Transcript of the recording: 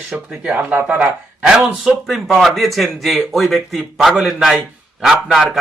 শক্তিকে আল্লাহ তাআলা এমন সুপ্রিম পাওয়ার দিয়েছেন যে ওই ব্যক্তি পাগলের নাই আপনার।